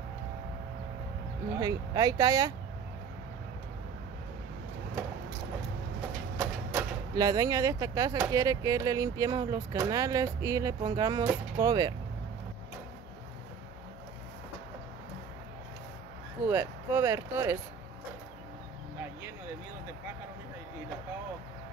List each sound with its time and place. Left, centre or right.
1.6 s speech: centre
6.3 s speech: centre
16.4 s speech: centre